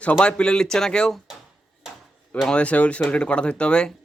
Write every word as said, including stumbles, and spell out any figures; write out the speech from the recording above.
সবাই প্লেট নিচ্ছে না কেউ। এবার আমাদের শরীর শরীরকে একটু কটা ধরতে হবে।